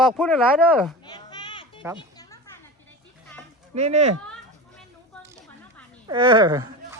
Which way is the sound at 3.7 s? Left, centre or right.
Centre.